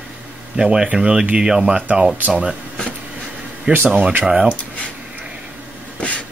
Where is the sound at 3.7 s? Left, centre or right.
Right.